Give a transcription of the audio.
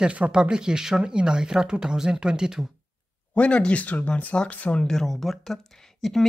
For publication in ICRA 2022. When a disturbance acts on the robot, it may